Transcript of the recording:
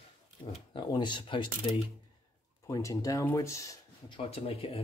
Oh, that one is supposed to be pointing downwards. I tried to make it a